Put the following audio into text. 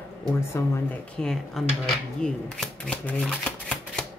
Or someone that can't unlove you, okay?